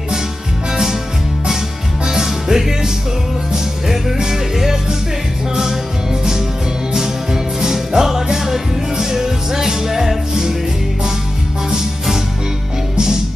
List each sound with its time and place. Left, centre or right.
2.0 s music: centre
7.6 s music: centre